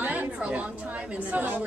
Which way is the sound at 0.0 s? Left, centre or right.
Right.